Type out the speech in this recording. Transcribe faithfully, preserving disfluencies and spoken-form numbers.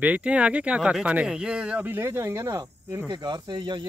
बेचते हैं आगे क्या? खाने हाँ, बेचते हैं। ये अभी ले जाएंगे ना इनके घर से या ये।